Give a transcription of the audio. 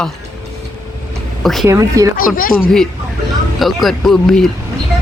โอเคเมื่อกี้เรากดปุ่มผิด เรากดปุ่มผิด